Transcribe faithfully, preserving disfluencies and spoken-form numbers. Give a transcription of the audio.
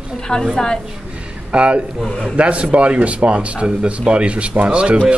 Like, how does that? Uh, that's the body response to that's the body's response to.